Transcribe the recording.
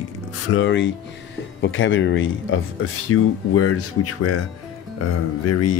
Flowery vocabulary of a few words which were very